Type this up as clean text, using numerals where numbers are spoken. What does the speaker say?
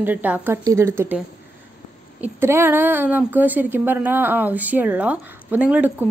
കേട്ടോ. കട്ട് ചെയ്തെടുത്തിട്ട് ഇത്രയാണ് നമുക്ക് ശരിക്കും പറഞ്ഞാൽ ആവശ്യമുള്ളൂ. അപ്പോൾ നിങ്ങൾ എടുക്കുമ്പോൾ.